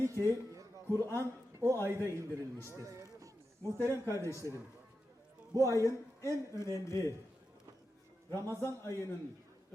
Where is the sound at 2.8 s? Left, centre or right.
Right.